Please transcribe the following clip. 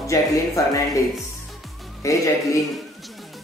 Jacqueline Fernandez. Hey Jacqueline.